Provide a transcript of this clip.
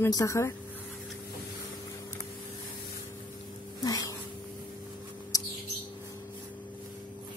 Mensaje. Ay.